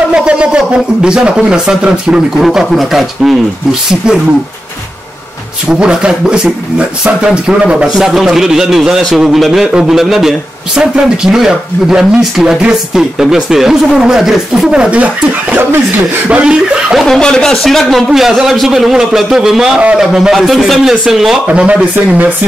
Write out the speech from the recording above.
Moko moko déjà nakomi na 130 kilo mikolo kaka mpona kati do super lourd. Siko mpona kati ese 130 kilo na babato. 130 kilo déjà nde oza na obunda bina bien. 130 kilo ya muscle, ya graisse te. Ya graisse te. Ozomona ngo ya graisse, ozomona te ya muscle. Babi okomba leka Chirac Mampuya azala biso mpe longo na plateau vraiment. Atondisami na esengo. La maman de 5, merci.